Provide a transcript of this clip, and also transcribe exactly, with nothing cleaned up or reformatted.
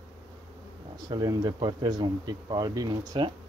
Să le îndepărtez un pic pe albinuțe.